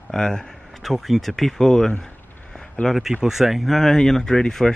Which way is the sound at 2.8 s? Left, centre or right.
Left.